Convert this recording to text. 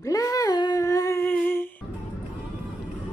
Blij.